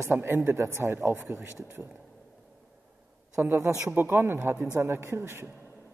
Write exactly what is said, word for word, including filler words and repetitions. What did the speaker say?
Am Ende der Zeit aufgerichtet wird, sondern das schon begonnen hat in seiner Kirche.